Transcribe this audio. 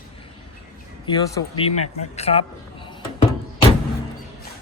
Isuzu D-Max นะครับ